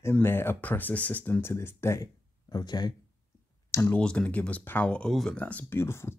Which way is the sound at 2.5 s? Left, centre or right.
Left.